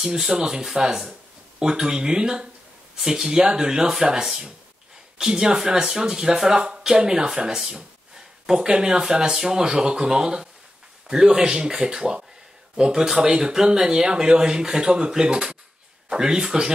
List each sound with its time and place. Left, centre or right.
0.0 s speech: centre